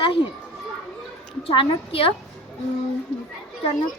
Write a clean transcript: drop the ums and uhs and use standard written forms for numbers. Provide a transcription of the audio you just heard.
आहे. चाणक्य.